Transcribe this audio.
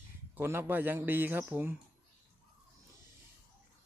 ก็นับว่ายังดีครับผม